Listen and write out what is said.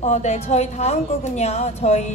네, 저희 다음 곡은요. 저희